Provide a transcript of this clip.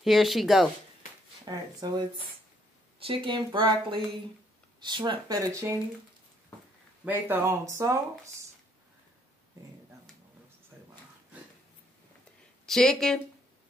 Here she go. All right, so it's chicken, broccoli, shrimp fettuccine. Make their own sauce. And I don't know what else to say about. Chicken.